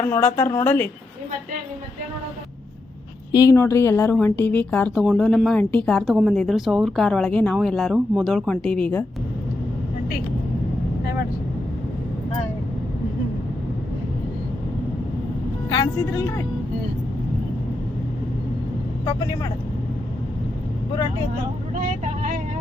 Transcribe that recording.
ನೋಡತ್ತಾರ ನೋಡಲಿ. ಈಗ ನೋಡ್ರಿ, ಎಲ್ಲರೂ ಹೊಂಟೀವಿ ಕಾರ್ ತೊಗೊಂಡು. ನಮ್ಮ ಆಂಟಿ ಕಾರ್ ತೊಗೊಂಬಂದಿದ್ರು. ಸೊ ಅವ್ರ ಕಾರ್ ಒಳಗೆ ನಾವು ಎಲ್ಲರೂ ಮುದೋಳ್ಗೆ ಹೊಂಟೀವಿ ಈಗ. ಆಂಟಿ, ಹಾಯ್ ಮಾಡ್ರಿ. ಕಾಣಿಸಿದ್ರಲ್ರಿ? ಪಾಪ, ನೀವು ಮಾಡ ಬುರು ಆಂಟಿ.